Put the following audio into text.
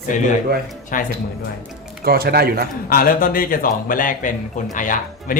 เรื่อย ด้วย ๆใช่เสร็จมือด้วย ก็ใช้ได้อยู่นะ เริ่มต้นที่เกรด2ใบแรกเป็นคุณอายะใบ